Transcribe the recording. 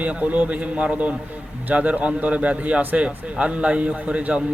কুলুবিহিম মারাদুন, যাদের অন্তরে ব্যাধি আছে, আল্লাহ।